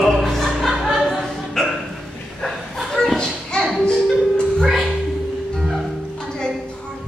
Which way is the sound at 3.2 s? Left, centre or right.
Centre.